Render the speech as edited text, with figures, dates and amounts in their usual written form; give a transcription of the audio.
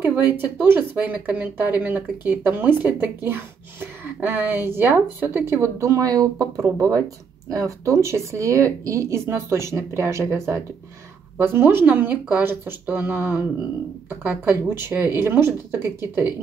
Подталкиваете тоже своими комментариями на какие-то мысли такие. Я все-таки вот думаю попробовать, в том числе и из носочной пряжи вязать. Возможно, мне кажется, что она такая колючая, или может это какие-то